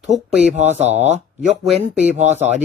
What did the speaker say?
ทุกปีพศ ยกเว้นปีพศ.